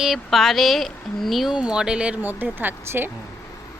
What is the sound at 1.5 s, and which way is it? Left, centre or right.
Speech, centre.